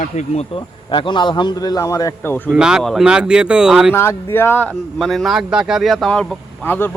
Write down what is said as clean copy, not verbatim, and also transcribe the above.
ঠিক মতো। এখন আলহামদুলিল্লাহ আমার একটা ওষুধ নাক দিয়ে তো আর নাক দিয়া মানে নাক ডাকারিয়া তো আমার আজর।